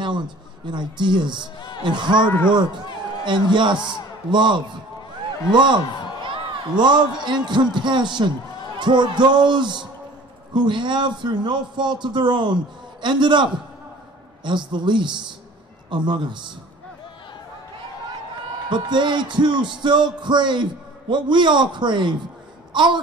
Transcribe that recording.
Talent and ideas and hard work and yes, love, love, love and compassion toward those who have, through no fault of their own, ended up as the least among us. But they too still crave what we all crave, our